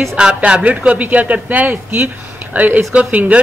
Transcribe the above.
आप टैबलेट को भी क्या करते हैं, इसको फिंगर।